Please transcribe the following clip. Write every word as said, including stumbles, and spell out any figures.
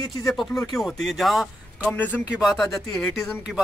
ये चीज़ें पॉपुलर क्यों होती है? जहाँ कम्युनिज्म की बात आ जाती है, हेटिज्म की बात।